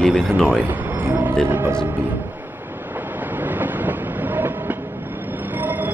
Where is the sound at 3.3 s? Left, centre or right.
Right.